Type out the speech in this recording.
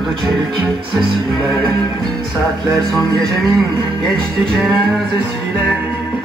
Çelik sesiyle. Saatler son gecemin geçti cenazesiyle.